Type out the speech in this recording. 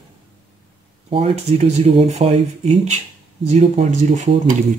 0.0015 inch, 0.04 mm.